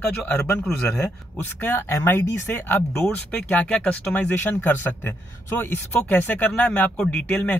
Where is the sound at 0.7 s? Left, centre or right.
Centre.